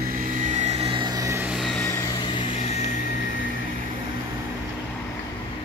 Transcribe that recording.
(no speech)